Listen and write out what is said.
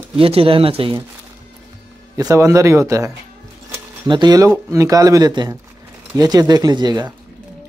ये चीज़ रहना चाहिए, ये सब अंदर ही होता है, नहीं तो ये लोग निकाल भी लेते हैं। ये चीज़ देख लीजिएगा।